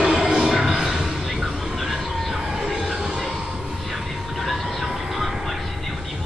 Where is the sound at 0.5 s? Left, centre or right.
Centre.